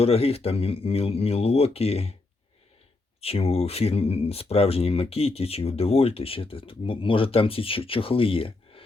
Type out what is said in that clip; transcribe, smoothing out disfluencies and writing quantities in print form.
Дорогих там Мілуокі, чи у фірм справжній Макіті, чи у Девольті, чи може, там ці чохли є.